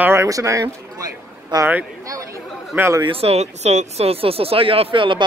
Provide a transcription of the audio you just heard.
All right, what's your name? Clay. All right. Melody. Melody. So how y'all feel about